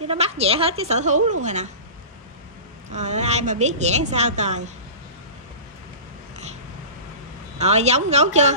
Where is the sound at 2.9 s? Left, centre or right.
Centre.